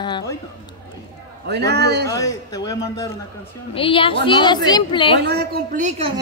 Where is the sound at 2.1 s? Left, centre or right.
Centre.